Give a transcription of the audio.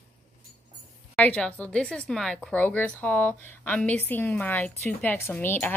Alright, y'all, so this is my Kroger's haul. I'm missing my 2 packs of meat. I